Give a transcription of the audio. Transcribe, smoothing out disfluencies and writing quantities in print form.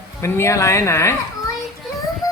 มันมีอะไรไหน โอ้ย